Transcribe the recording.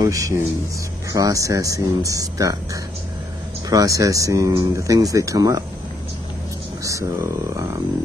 Emotions, processing stuck, processing the things that come up. So